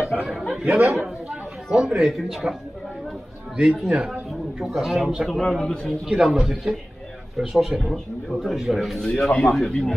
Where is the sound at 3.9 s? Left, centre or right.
Centre.